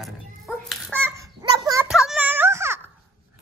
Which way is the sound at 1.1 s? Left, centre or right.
Centre.